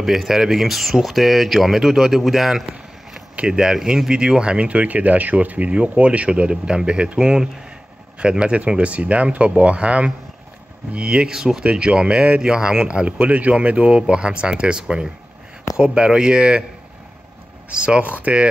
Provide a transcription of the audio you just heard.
بهتره بگیم سوخت جامد رو داده بودن که در این ویدیو همینطور که در short video قولش رو داده بودم بهتون، خدمتتون رسیدم تا با هم یک سوخت جامد یا همون الکل جامد رو با هم سنتز کنیم. خب برای ساخت.